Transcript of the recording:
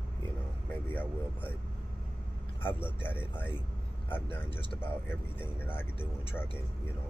You know, maybe I will, but I've looked at it like I've done just about everything that I could do in trucking, you know.